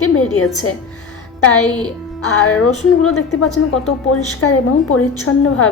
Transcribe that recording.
বেরিয়েছে। তাই আর রসুনগুলো দেখতে পাচ্ছেন কত পরিষ্কার এবং পরিচ্ছন্নভাবে।